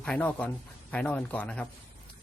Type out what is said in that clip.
ภายนอกกันก่อนนะครับ